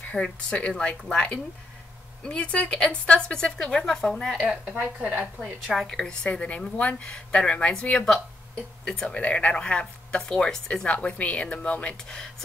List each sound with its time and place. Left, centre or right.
0.1 s speech: centre
4.2 s speech: centre
4.6 s a woman's voice: right
5.8 s speech: centre